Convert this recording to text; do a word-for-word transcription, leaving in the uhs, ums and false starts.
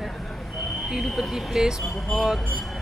Tirupati place बहुत।